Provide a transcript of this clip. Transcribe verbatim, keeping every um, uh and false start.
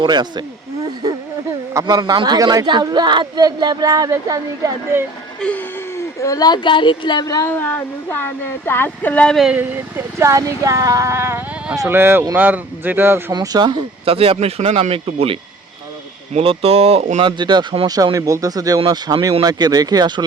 পড়ে আছে। আপনার নাম ঠিকানা একটু। আসলে ওনার যেটা সমস্যা, চাচি আপনি শুনেন, আমি একটু বলি। মূলত ওনার যেটা সমস্যা, উনি বলতেছে যে ওনার স্বামী ওনাকে রেখে আসলে।